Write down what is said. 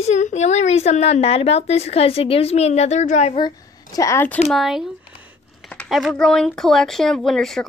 The only reason I'm not mad about this is because it gives me another driver to add to my ever-growing collection of Winner's Circle.